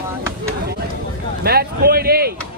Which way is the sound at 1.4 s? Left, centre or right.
Right.